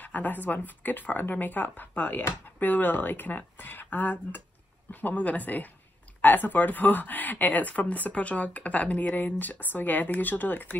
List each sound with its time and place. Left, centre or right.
0.0 s speech: left